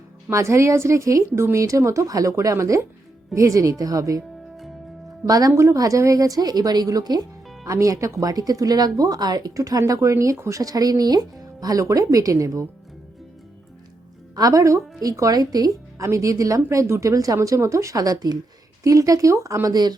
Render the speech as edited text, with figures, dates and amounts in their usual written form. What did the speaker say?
মাঝারি আঁচ রেখেই 2 মিনিটের মতো ভালো করে আমাদের ভেজে নিতে হবে। বাদামগুলো ভাজা হয়ে গেছে। এবার এগুলোকে আমি একটা বাটিতে তুলে রাখবো আর একটু ঠান্ডা করে নিয়ে খোসা ছাড়িয়ে নিয়ে ভালো করে বেটে নেব। আবারও এই কড়াইতেই আমি দিয়ে দিলাম প্রায় 2 টেবিল চামচের মতো সাদা তিল। তিলটাকেও আমাদের